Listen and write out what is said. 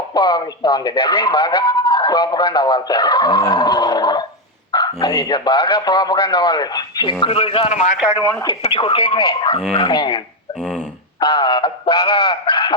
గొప్ప విషయం అండి. అదే బాగా ప్రోపగండ అవ్వాలి సార్. అది బాగా ప్రోపగండ అవ్వాలి. సెక్యులరిజం అని మాట్లాడమని చెప్పించి కొట్టేయటమే. చాలా.